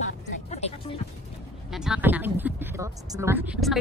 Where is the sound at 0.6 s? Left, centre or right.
Centre.